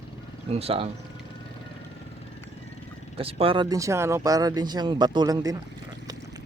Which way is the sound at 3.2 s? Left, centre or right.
Right.